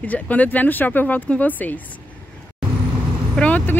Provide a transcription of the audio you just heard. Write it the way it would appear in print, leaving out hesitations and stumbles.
Quando eu estiver no shopping eu volto com vocês. Pronto,